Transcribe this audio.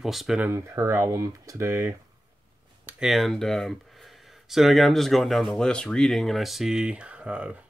Spinning her album today. And so again, I'm just going down the list reading, and I see